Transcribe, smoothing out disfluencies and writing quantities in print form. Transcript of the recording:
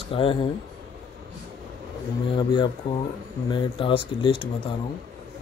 आए हैं। मैं अभी आपको नए टास्क की लिस्ट बता रहा हूँ।